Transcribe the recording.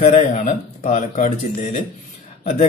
ാണ്, പാലക്കാട് ജില്ലയില്.